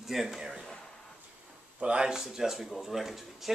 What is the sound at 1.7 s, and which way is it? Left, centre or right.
Speech, centre.